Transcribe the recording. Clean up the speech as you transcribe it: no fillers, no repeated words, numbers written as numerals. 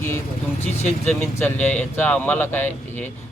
की तुमची शेत जमीन चालली आहे, याचा आम्हाला काय हे.